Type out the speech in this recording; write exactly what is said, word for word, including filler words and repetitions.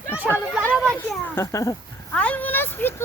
Çalımlara bak ya. Abi bu nasıl bir